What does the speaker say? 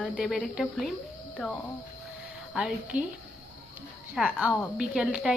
দেবের একটা ফিল্ম। তো আর কি বিকেল।